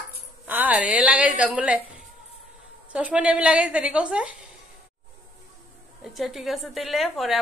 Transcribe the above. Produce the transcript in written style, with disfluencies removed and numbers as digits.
আরে লাগাই দিতাম বলে চশমা নিয়ে আমি লাগাই দিতে কইছে। আচ্ছা ঠিক আছে, তাইলে পরে।